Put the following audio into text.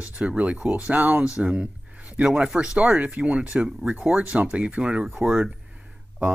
To really cool sounds. And, you know, when I first started, if you wanted to record something, if you wanted to record